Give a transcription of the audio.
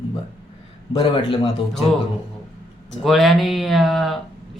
बरं, बरं वाटलं मग आता उपचार करून? हो. गोळ्याने.